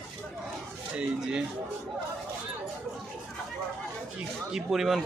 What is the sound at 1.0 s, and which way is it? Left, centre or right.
Speech, centre.